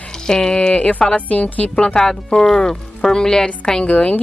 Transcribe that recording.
Eu falo assim que plantado por mulheres caingangue.